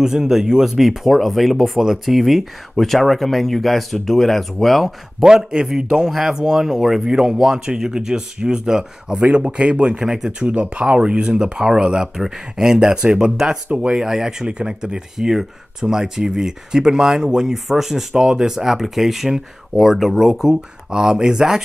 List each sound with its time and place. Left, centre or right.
0.0 s speech: centre
5.2 s speech: centre
9.3 s speech: right
10.4 s speech: right